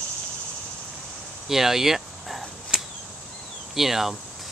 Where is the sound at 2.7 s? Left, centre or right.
Centre.